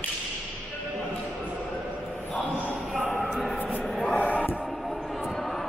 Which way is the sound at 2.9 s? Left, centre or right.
Centre.